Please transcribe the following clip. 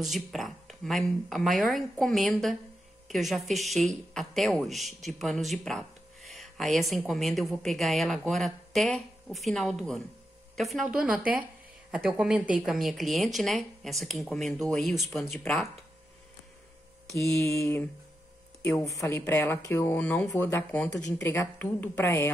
De prato. A maior encomenda que eu já fechei até hoje, de panos de prato. Aí, essa encomenda eu vou pegar ela agora até o final do ano. Até o final do ano, até eu comentei com a minha cliente, né? Essa que encomendou aí os panos de prato, que eu falei pra ela que eu não vou dar conta de entregar tudo pra ela.